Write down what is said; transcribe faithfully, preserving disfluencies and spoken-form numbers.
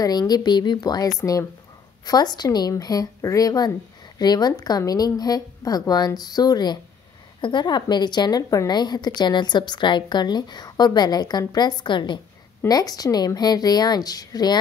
करेंगे baby boys name. First name है रेवंत। रेवंत का मीनिंग है भगवान सूर्य। अगर आप मेरे चैनल पर नए हैं तो चैनल सब्सक्राइब कर लें और bell icon press कर लें। नेक्स्ट नेम है रेयांश। रेयांश।